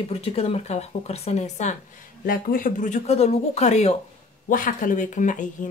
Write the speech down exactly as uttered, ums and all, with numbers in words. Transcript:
Burjikada markaa wax ku karsanaysaan, laakiin wixii burjikada lagu kariyo waxa kale way ka mac yihiin.